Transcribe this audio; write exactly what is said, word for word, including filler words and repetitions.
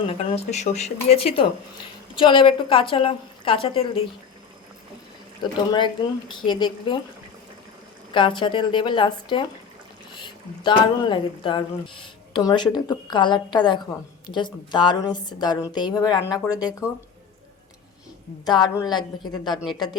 না, কারণ আজকে সর্ষে দিয়েছি তো। চলো এবার একটু কাঁচা কাঁচা তেল দিই। তো তোমরা একদিন খেয়ে দেখবে, কাঁচা তেল দেবে লাস্টে, দারুণ লাগে, দারুণ। তোমরা শুধু একটু কালারটা দেখো, জাস্ট দারুণ এসছে, দারুণ। তো এইভাবে রান্না করে দেখো, দারুণ লাগবে খেতে, দারুণ। এটাতে।